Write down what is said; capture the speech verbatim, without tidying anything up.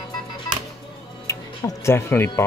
I'll definitely buy.